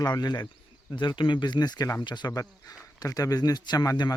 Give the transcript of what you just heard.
लावलेले आहेत. जर तुम्ही बिझनेस केला आमच्यासोबत तर त्या बिझनेसच्या माध्यमातून.